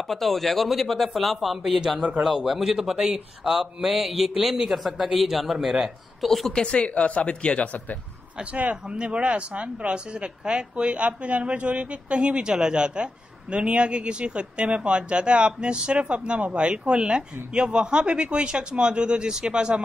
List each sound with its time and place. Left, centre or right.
0.1 s a man's voice: centre
6.2 s speech: centre
6.5 s speech: left
8.8 s a man's voice: right